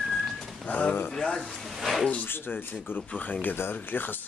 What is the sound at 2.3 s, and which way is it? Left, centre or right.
Speech, left.